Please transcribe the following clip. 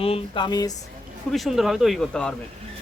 কামিজ খুবই সুন্দরভাবে তৈরি করতে পারবেন।